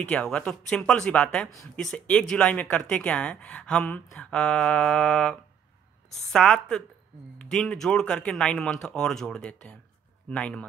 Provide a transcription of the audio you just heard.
क्या होगा? तो सिंपल सी बात है, इस 1 जुलाई में करते क्या हैं हम, 7 दिन जोड़ करके 9 मंथ और जोड़ देते हैं, 9 मंथ।